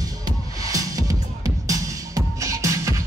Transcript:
(no speech)